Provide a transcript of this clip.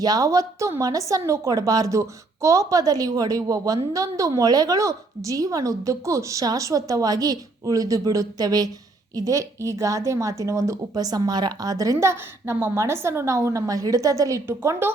ಯಾವತ್ತೂ ಮನಸ್ಸನ್ನು ಕೊಡಬಾರ್ದು. ಕೋಪದಲ್ಲಿ ಹೊಡೆಯುವ ಒಂದೊಂದು ಮೊಳೆಗಳು ಜೀವನದುದ್ದಕ್ಕೂ ಶಾಶ್ವತವಾಗಿ ಉಳಿದು ಬಿಡುತ್ತವೆ. ಇದೇ ಈ ಗಾದೆ ಮಾತಿನ ಒಂದು ಉಪಸಂಹಾರ. ಆದ್ದರಿಂದ ನಮ್ಮ ಮನಸ್ಸನ್ನು ನಾವು ನಮ್ಮ ಹಿಡಿತದಲ್ಲಿಟ್ಟುಕೊಂಡು.